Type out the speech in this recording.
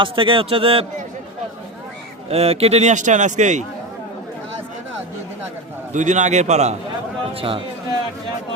আজ থেকে হচ্ছে যে কেটে নিয়ে আসছেন আজকেই? 2 দিন আগের পাড়া। আচ্ছা।